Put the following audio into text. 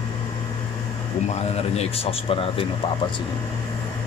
Gumana na rin yung exhaust pa natin, mapapansin nyo.